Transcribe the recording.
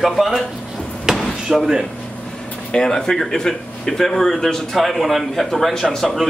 Up on it, shove it in. And I figure if ever there's a time when I have to wrench on something really